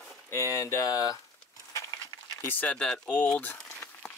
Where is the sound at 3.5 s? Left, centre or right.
Left.